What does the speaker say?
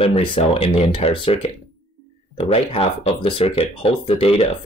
Memory cell in the entire circuit. The right half of the circuit holds the data of